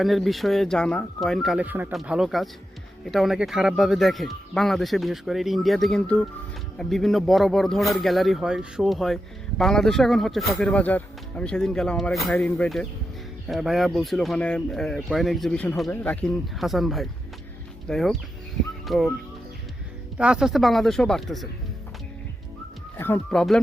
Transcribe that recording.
কয়েনের বিষয়ে জানা, কয়েন কালেকশন একটা ভালো কাজ। এটা অনেকে খারাপভাবে দেখে বাংলাদেশে বিশেষ করে। এটা ইন্ডিয়াতে কিন্তু বিভিন্ন বড় বড় ধরনের গ্যালারি হয়, শো হয়। বাংলাদেশে এখন হচ্ছে শখের বাজার। আমি সেদিন গেলাম আমার এক ভাইয়ের ইনভাইটে, ভাইয়া বলছিল ওখানে কয়েন এক্সিবিশন হবে, রাকিন হাসান ভাই। যাই হোক, তো আস্তে আস্তে বাংলাদেশেও বাড়তেছে। এখন প্রবলেম।